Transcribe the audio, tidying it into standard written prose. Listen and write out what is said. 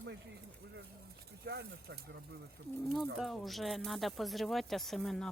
Ми ж їх вже спеціально ж так зробили, щоб Ну да, вже треба позривати, а семена.